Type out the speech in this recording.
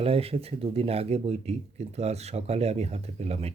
মেলায় এসেছে দুদিন আগে বইটি, কিন্তু আজ সকালে আমি হাতে পেলাম।